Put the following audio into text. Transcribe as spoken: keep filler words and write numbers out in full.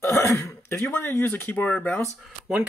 If you want to use a keyboard or mouse, one